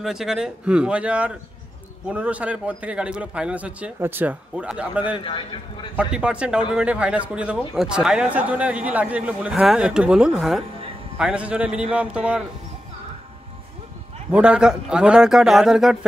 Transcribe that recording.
রয়েছে এখানে। 2015 সালের পর থেকে গাড়িগুলো ফাইন্যান্স হচ্ছে। ওর আপনাদের 40% ডাউন পেমেন্টে ফাইন্যান্স করিয়ে দেবো। ফাইন্যান্সের জন্য কি কি লাগছে এগুলো বলে দিচ্ছি। হ্যাঁ, একটু বলুন। হ্যাঁ, ফাইন্যান্সের জন্য মিনিমাম তোমার Voter card, Aadhaar card.